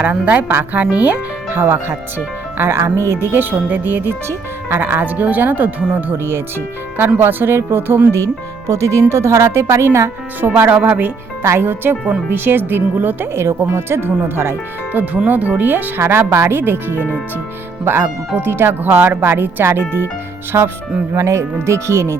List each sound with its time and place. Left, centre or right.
0.0 s speech: right
7.2 s speech: right
8.6 s speech: right
10.4 s speech: right
11.4 s speech: right
13.3 s speech: right
14.9 s speech: right
16.0 s speech: right
20.5 s speech: right